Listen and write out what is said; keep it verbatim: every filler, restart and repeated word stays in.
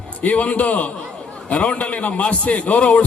ಈ ಒಂದು ರೌಂಡ್ ಅಲ್ಲಿ ನಮ್ಮ ಮಾಸ್ತಿ ಗೌರವ.